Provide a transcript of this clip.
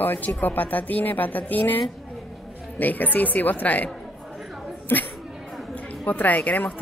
El chico patatine, patatine. Le dije, sí, sí, vos trae. Vos trae, queremos